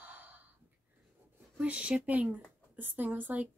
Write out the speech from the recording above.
With shipping, this thing was like